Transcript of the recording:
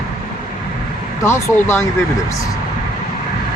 Daha soldan gidebiliriz.